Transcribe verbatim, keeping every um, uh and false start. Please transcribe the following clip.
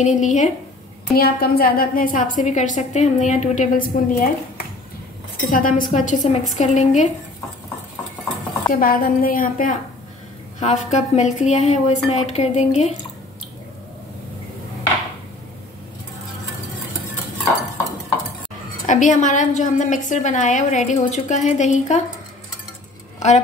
ली है। चीनी आप कम ज़्यादा अपने हिसाब से भी कर सकते हैं। हमने यहाँ to table spoon लिया है। इसके साथ हम इसको अच्छे से मिक्स कर लेंगे। इसके बाद हमने यहाँ पे half cup milk लिया है, वो इसमें ऐड कर देंगे। अभी हमारा जो हमने मिक्सर बनाया है वो रेडी हो चुका है दही का। और अब।